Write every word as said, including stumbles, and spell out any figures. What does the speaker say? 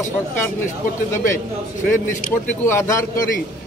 ସରକାର ନିଷ୍ପତ୍ତି ଦେବେ, ସେ ନିଷ୍ପତ୍ତିକୁ ଆଧାର କରି।